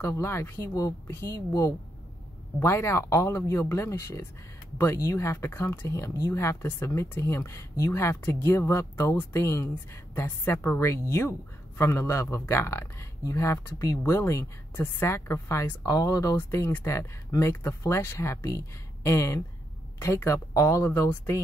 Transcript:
Of life. He will white out all of your blemishes, but you have to come to him. You have to submit to him. You have to give up those things that separate you from the love of God. You have to be willing to sacrifice all of those things that make the flesh happy and take up all of those things.